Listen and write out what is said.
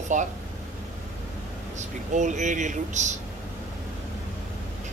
Far. It's been all aerial routes.